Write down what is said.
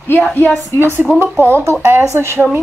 E o segundo ponto é essa chaminé.